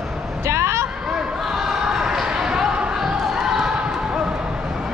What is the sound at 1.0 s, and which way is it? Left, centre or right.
Basketball bounce, centre.